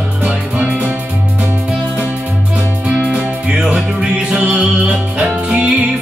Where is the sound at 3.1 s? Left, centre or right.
Centre; by 4.9 s right.